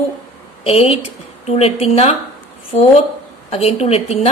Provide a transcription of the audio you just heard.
8, 2 எடுத்தீங்கன்னா 4, அகைன் 2 எடுத்தீங்கன்னா.